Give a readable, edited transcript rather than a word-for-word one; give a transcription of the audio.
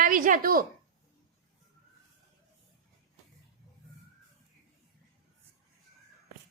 આવી જા તું.